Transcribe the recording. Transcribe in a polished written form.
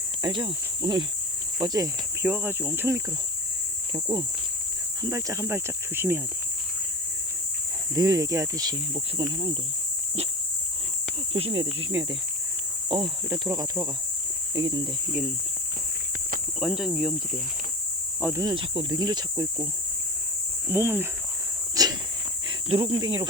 알죠? 오늘 어제 비 와가지고 엄청 미끄러. 그래갖고 한 발짝 한 발짝 조심해야 돼. 늘 얘기하듯이 목숨은 하나인데 조심해야 돼, 조심해야 돼. 일단 돌아가, 돌아가. 여기 있는데 여기는 완전 위험지대야. 아, 눈은 자꾸 능이를 찾고 있고 몸은 누르궁뎅이로.